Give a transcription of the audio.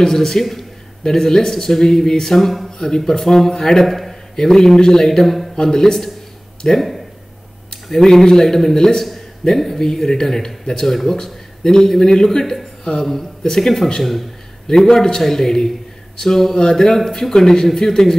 Is received, that is a list. So we perform add up every individual item on the list, then every individual item in the list, then we return it. That's how it works. Then when you look at the second function, reward child ID. So there are few conditions, few things.